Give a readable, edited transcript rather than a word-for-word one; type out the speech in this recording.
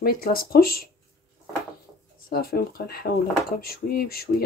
ما يتلاصقوش. صافي نبقى نحاول هكا بشوية بشوية.